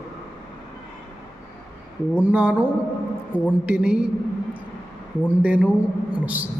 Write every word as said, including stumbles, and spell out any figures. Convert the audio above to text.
ఉన్నాను, ఉంటిని, ఉండెను అని వస్తుంది.